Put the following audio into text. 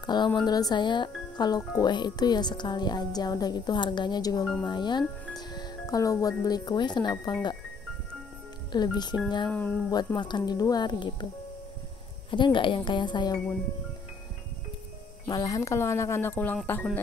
Kalau menurut saya kalau kue itu ya sekali aja, udah gitu harganya juga lumayan. Kalau buat beli kue kenapa nggak lebih kenyang buat makan di luar gitu. Ada nggak yang kayak saya bun? Malahan kalau anak-anak ulang tahun.